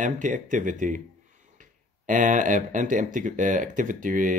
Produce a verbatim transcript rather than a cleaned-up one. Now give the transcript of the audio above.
Empty activity, uh, empty, empty uh, activity.